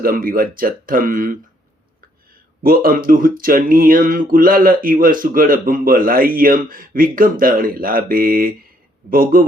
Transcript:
વિવજ્જથમ go અમ દુહુચ્ચ નિયમ કુલાલ eve સુગડ ભુંબલાયમ વિગમ દાણે લાભે ભોગ.